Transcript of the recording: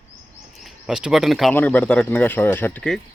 First button కామన్గా పెడతారట్టుందిగా షర్ట్కి.